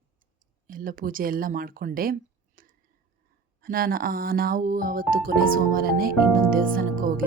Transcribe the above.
ಎಲ್ಲ ಪೂಜೆ ಎಲ್ಲ ಮಾಡಿಕೊಂಡೆ ನಾನು. ನಾವು ಅವತ್ತು ಕೊನೆ ಸೋಮವಾರನೇ ಇನ್ನೊಂದು ದೇವಸ್ಥಾನಕ್ಕೆ ಹೋಗಿದ್ವಿ.